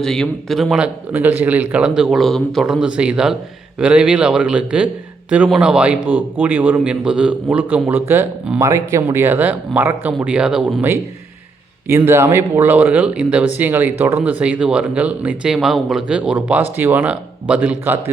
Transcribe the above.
பூஜையும் திருமண நிகழ்ச்சிகளில் கலந்து கொள்வதும் தொடர்ந்து செய்தால் விரைவில் அவர்களுக்கு திருமண வாய்ப்பு கூடி வரும் என்பது முழுக்க முழுக்க மறைக்க முடியாத, மறக்க முடியாத உண்மை. இந்த அமைப்பு உள்ளவர்கள் இந்த விஷயங்களை தொடர்ந்து செய்து வாருங்கள். நிச்சயமாக உங்களுக்கு ஒரு பாசிட்டிவான பதில் காத்து.